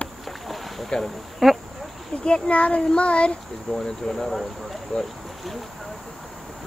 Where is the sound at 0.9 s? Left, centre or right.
Centre.